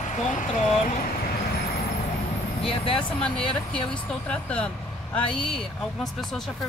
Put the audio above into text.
Controlo. E é dessa maneira que eu estou tratando. Aí, algumas pessoas já perguntam.